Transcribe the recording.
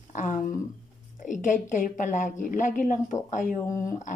I-guide kayo palagi. Lagi lang po kayong